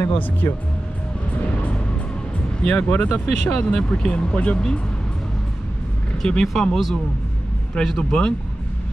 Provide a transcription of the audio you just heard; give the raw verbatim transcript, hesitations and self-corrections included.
Negócio aqui, ó. E agora tá fechado, né? Porque não pode abrir. Aqui é bem famoso o prédio do banco.